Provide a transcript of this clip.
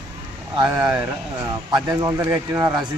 1800 కట్టిన రసీదు.